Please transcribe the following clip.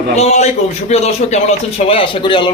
আসসালামু আলাইকুম সুপ্রিয় দর্শক, কেমন আছেন সবাই? আশা করি আল্লাহর